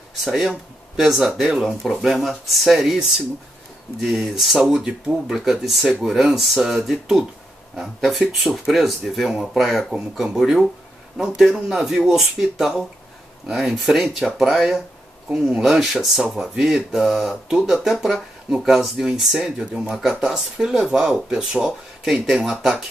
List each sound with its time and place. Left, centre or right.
0.2 s speech: centre
4.0 s speech: centre
20.0 s speech: centre